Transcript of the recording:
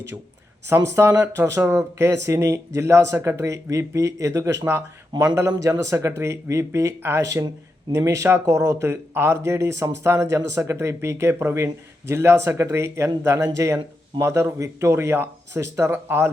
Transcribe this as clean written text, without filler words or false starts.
സംസ്ഥാന treasurer K Sini, ജില്ലാ secretary VP Yadukrishna, മണ്ഡലം general secretary VP Ashin, Nimisha Koroth, RJD സംസ്ഥാന general secretary PK Praveen, ജില്ലാ secretary N Dhananjayan, mother Victoria, sister.